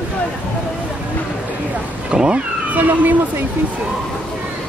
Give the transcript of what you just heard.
¿Cómo? Son los mismos edificios.